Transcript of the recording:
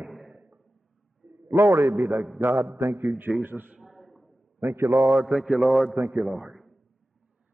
Glory be to God. Thank you, Jesus. Thank you, Lord. Thank you, Lord. Thank you, Lord.